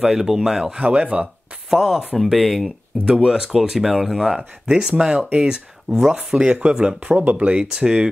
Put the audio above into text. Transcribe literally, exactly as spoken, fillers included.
Available mail. However, far from being the worst quality mail or anything like that, this mail is roughly equivalent probably to